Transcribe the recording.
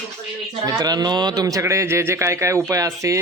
मित्रांनो, तुमच्याकडे जे जे काय काय उपाय असतील.